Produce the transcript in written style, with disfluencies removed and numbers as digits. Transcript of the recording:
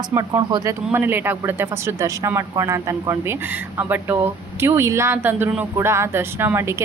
ಮಾಡ್ಕೊಂಡು ಹೋದರೆ ತುಂಬಾ ಲೇಟ್ ಆಗಿಬಿಡುತ್ತೆ. ಫಸ್ಟು ದರ್ಶನ ಮಾಡ್ಕೋಣ ಅಂತ ಅಂದ್ಕೊಂಡ್ವಿ. ಬಟ್ಟು ಕ್ಯೂ ಇಲ್ಲ ಅಂತಂದ್ರೂ ಕೂಡ ದರ್ಶನ ಮಾಡಲಿಕ್ಕೆ.